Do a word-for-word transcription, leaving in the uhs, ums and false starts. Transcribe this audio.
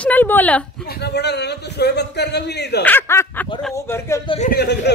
Bowler. इतना बड़ा run तो शोएब अख्तर का भी नहीं था और वो घर के अंदर।